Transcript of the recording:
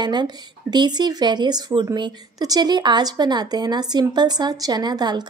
Channel देसी various food में। तो चलिए आज बनाते हैं ना सिंपल सा चना दाल।